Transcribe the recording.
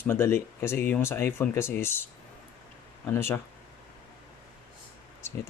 Madali. Kasi yung sa iPhone kasi is ano siya. Sige.